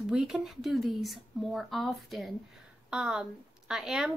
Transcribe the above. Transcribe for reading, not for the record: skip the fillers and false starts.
We can do these more often. I am